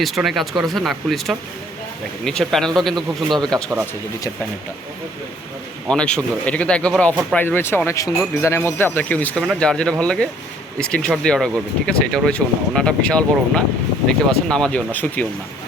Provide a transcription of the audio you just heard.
স্টোনে কাজ করা আছে, নাকফুল স্টোন। দেখেন নিচের প্যানেলটাও কিন্তু খুব সুন্দরভাবে কাজ করা আছে, যে নিচের প্যানেলটা অনেক সুন্দর। এটা কিন্তু একেবারে অফার প্রাইস রয়েছে, অনেক সুন্দর ডিজাইনের মধ্যে, আপনার কেউ মিস করবেন না। যার যেটা ভালো লাগে স্ক্রিনশট দিয়ে অর্ডার করবেন, ঠিক আছে। এটা রয়েছে ওড়না, ওড়নাটা বিশাল বড় ওড়না, দেখতে পাচ্ছেন, নামাজি ওড়না, সুতি ওড়না।